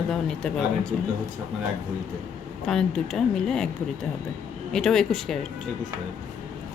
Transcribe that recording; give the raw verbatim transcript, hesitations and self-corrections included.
আলাদাও নিতে পারবেন। কানের দুলটা হচ্ছে আপনার এক ভরিতে। কানের দুটা মিলে এক ভরিতে হবে। এটাও একুশ ক্যারেট। একুশ ক্যারেট।